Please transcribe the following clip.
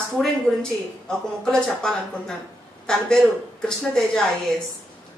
Student గురించి ఒక ముక్కలో చెప్పాలనుకుంటున్నాను. తన పేరు కృష్ణతేజ ఐఏఎస్.